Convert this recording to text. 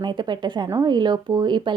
అయితే పెట్టేశాను. ఈలోపు ఈ